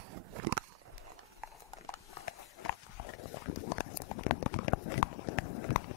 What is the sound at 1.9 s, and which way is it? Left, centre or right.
Horse, left.